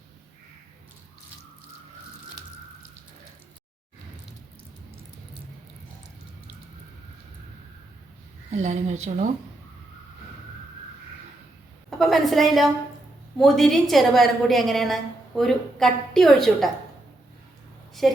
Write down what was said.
എല്ലാവരും കഴിച്ചോളൂ. അപ്പം മനസ്സിലായില്ലോ മുതിരയും ചെറുപയറും കൂടി എങ്ങനെയാണ് ഒരു കട്ടി ഒഴിച്ചുകൂട്ടാൻ.